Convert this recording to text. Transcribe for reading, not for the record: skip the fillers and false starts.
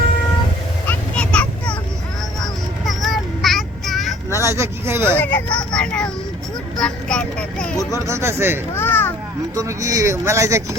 মেলায় যে কি খাইবে? ফুটবল খেলতেছে। তুমি কি মেলায় যে কি?